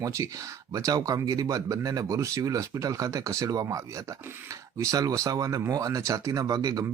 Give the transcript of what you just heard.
પહોંચી બચાવ કામગીરી બાદ બંનેને ભરૂચ સિવિલ હોસ્પિટલ ખાતે ખસેડવામાં આવ્યા હતા. વિશાલ વસાવાને મોં અને છાતીના ભાગે ગંભીર.